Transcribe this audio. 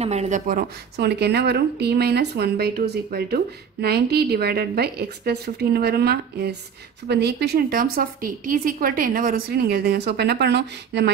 நம்ம எழுத போகிறோம். ஸோ உங்களுக்கு என்ன வரும்? T minus 1 by 2 is equal to 90 divided by x plus 15 வருமா? எஸ். ஸோ இப்போ இந்த equation terms of t, t is equal to என்ன வரும் சொல்லி நீங்கள் எழுதுங்க. ஸோ இப்போ என்ன பண்ணணும்? இந்த